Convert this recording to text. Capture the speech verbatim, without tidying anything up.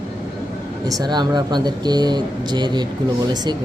এছাড়া আমরা আপনাদেরকে যে রেটগুলো বলেছি।